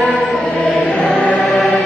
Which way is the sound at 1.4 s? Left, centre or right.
Centre.